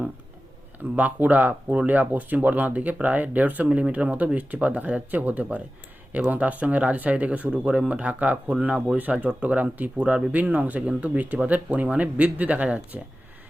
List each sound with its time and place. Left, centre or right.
0.9 s speech: right
10.0 s speech: centre
10.3 s speech: right